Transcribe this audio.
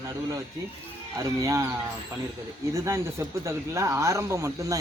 நடுவில் வச்சு அருமையாக பண்ணியிருக்குது. இதுதான் இந்த செப்பு தகட்டில் ஆரம்பம் மட்டும்தான்.